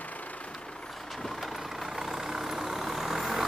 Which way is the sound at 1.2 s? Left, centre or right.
Centre.